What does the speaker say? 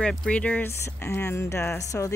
Breeders, and so